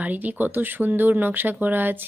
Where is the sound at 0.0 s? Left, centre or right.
Right.